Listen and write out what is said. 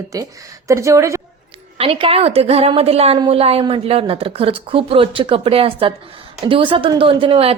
होते. तर जेवढे आणि काय होते, घरामध्ये लहान मुलं आहे म्हटल्यावर ना तर खरंच खूप रोजचे कपडे असतात. दिवसातून 2-3 वेळा.